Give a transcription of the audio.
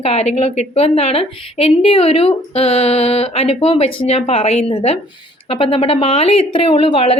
കാര്യങ്ങളോ കിട്ടുമെന്നാണ് എന്റെ ഒരു അനുഭവം വെച്ച് ഞാൻ പറയുന്നത്. അപ്പം നമ്മുടെ മാല ഇത്രയേ ഉള്ളൂ. വളരെ.